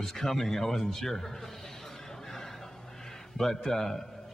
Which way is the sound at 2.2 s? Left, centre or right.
Centre.